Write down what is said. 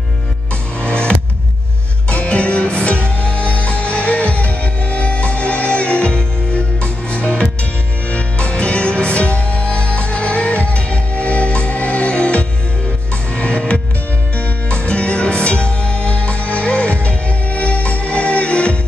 Up in flames. Up in flames. Up in flames.